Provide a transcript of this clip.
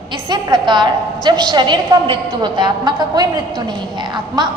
इसी प्रकार जब शरीर का मृत्यु होता है, आत्मा का कोई मृत्यु नहीं है, आत्मा।